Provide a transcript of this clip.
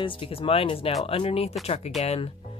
Because mine is now underneath the truck again.